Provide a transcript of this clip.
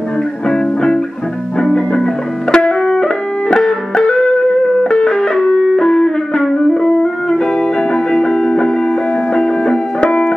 (no speech)